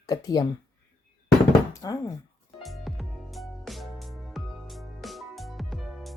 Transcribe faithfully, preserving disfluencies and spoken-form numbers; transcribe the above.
กระเทียม อ่า